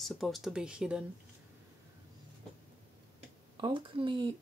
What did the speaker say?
Supposed to be hidden. Alchemy.